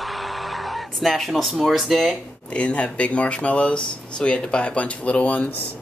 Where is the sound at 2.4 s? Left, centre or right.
Centre.